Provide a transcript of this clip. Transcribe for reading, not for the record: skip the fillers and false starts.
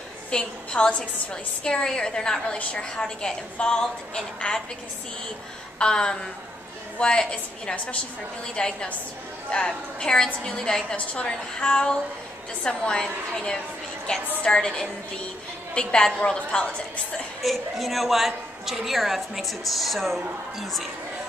Think politics is really scary, or they're not really sure how to get involved in advocacy. What is, especially for newly diagnosed parents of newly diagnosed children, how does someone kind of get started in the big bad world of politics? You know what? JDRF makes it so easy.